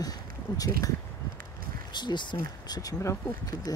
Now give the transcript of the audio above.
Uciekł w 1933 roku, kiedy